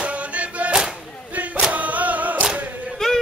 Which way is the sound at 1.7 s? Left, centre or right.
Right.